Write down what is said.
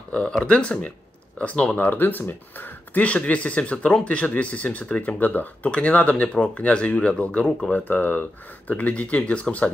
Ордынцами, основана ордынцами в 1272-1273 годах. Только не надо мне про князя Юрия Долгорукова, это для детей в детском саде.